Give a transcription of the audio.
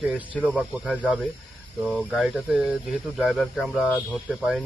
এসেছিল বা কোথায় যাবে। তো গাড়িটাতে যেহেতু ড্রাইভারকে আমরা ধরতে পারিনি।